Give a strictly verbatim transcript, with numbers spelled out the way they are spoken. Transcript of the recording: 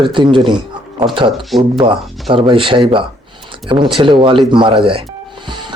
তিনজনই, অর্থাৎ উতবা, তার ভাই সাইবা এবং ছেলে ওয়ালিদ মারা যায়।